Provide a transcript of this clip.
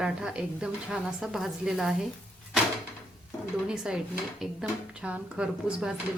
पराठा एकदम छान असा भाजलेला आहे, दोन्ही साईडने एकदम छान खरपूस भाजलेला.